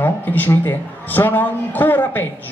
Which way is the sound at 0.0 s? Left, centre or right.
Left.